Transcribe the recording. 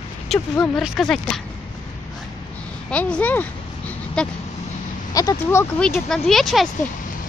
Что бы вам рассказать-то? Я не знаю. Так, этот влог выйдет на две части.